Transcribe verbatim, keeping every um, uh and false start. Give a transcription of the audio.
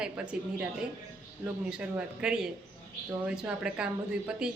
પછી જ નિરાતે વ્લોગની શરૂઆત કરીએ. તો હવે જો આપણે કામ બધું પતી.